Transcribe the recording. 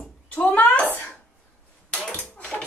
Thomas?